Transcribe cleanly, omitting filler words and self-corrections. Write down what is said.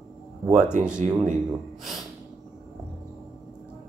O atingir o nível.